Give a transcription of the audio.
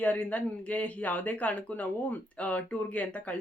ಇಯರಿಂದ ನಿನಗೆ ಯಾವುದೇ ಕಾರಣಕ್ಕೂ ನಾವು ಟೂರ್ಗೆ ಅಂತ.